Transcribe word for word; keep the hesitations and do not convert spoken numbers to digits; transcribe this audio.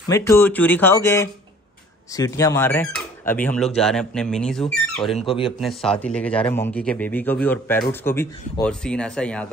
मिट्ठू चूरी खाओगे? सीटियाँ मार रहे हैं। अभी हम लोग जा रहे हैं अपने मिनी जू और इनको भी अपने साथ ही लेके जा रहे हैं, मंकी के बेबी को भी और पैरोट्स को भी। और सीन ऐसा यहाँ का।